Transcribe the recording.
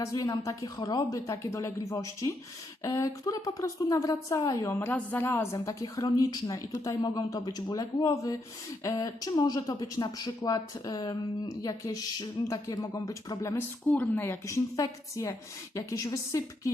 Wskazuje nam takie choroby, takie dolegliwości, które po prostu nawracają raz za razem, takie chroniczne i tutaj mogą to być bóle głowy, czy może to być na przykład jakieś takie mogą być problemy skórne, jakieś infekcje, jakieś wysypki.